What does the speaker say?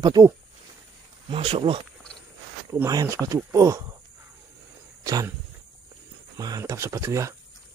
Sobatku, Masya Allah, lumayan sobatku. Oh, jan, mantap sobatku ya.